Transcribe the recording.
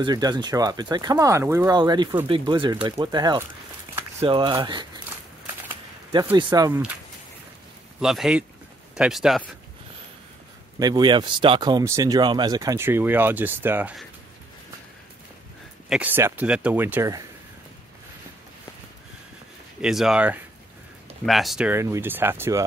Blizzard doesn't show up. It's like, come on, we were all ready for a big blizzard. Like, what the hell? So, definitely some love-hate type stuff. Maybe we have Stockholm syndrome as a country. We all just accept that the winter is our master and we just have to